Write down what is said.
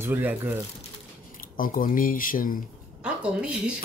It's really that good. Uncle Nish and Uncle Nish.